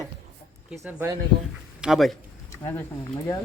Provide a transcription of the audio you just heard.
કિશનભાઈ ને કહું. હા ભાઈ. મજા આવે.